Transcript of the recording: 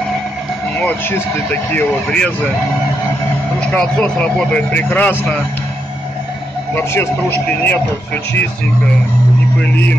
Вот чистые такие вот резы. Стружкоотсос работает прекрасно. Вообще стружки нету, все чистенько, ни пыли.